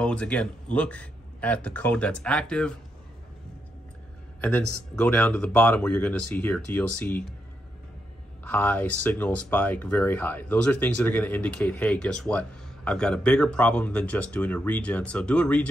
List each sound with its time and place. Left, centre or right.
0.0 s speech: centre
4.4 s speech: centre
8.5 s speech: centre